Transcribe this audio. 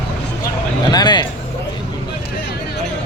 அண்ணானே.